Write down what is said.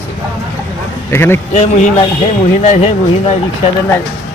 এখানে। এই মুহি নাই, সেই মুহি নাই, সেই মুহি নাই, রিক্সাতে নাই।